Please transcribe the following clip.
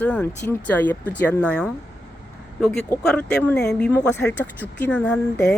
진짜 예쁘지 않나요? 여기 꽃가루 때문에 미모가 살짝 죽기는 하는데.